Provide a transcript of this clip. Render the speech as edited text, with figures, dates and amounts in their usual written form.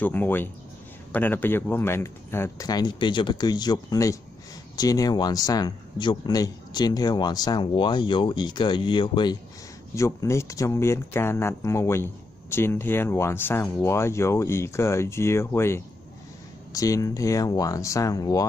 ជួបមួយប៉ុន្តែដល់ពេលយើងមិនមែនថ្ងៃនេះពេលយប់គឺយប់នេះ。今天晚上យប់នេះ。今天晚上我有一个约会យប់នេះខ្ញុំមានការណាត់មួយ。今天晚上我有一个约会。今天晚上我。